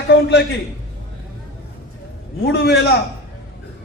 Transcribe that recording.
అకౌంట్లోకి 3,000.